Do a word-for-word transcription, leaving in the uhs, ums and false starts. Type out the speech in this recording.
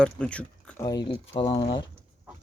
Dört buçuk aylık falanlar.